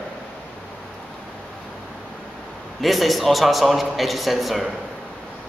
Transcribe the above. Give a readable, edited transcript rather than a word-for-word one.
This is ultrasonic edge sensor.